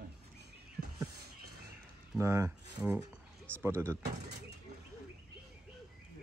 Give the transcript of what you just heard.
No. Oh, spotted it.